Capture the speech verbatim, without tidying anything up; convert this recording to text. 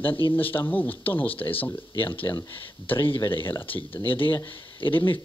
Den innersta motorn hos dig som egentligen driver dig hela tiden, är det, är det mycket?